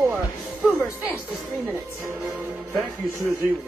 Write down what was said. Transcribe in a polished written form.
Boomer's fastest 3 minutes. Thank you, Susie.